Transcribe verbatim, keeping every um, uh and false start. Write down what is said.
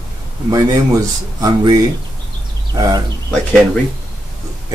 My name was Henri. Uh, Like Henry?